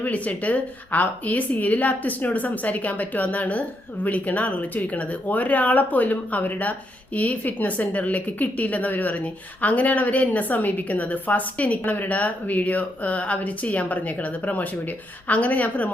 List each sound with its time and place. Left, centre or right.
0.0 s a woman's voice: left
11.8 s speech: left